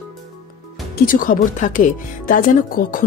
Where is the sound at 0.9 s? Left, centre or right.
Left.